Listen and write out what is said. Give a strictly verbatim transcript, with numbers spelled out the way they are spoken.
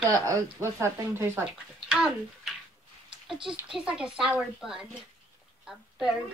Uh, what's that thing taste like? Um, it just tastes like a sour bun. A burger.